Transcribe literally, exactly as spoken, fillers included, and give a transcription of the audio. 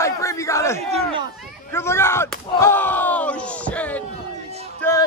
Grim, you gotta. Do nothing. Grim, look out! Oh, shit!